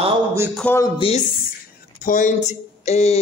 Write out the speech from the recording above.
Now we call this point A.